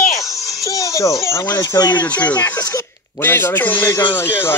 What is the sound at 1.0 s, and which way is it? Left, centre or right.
Speech, left.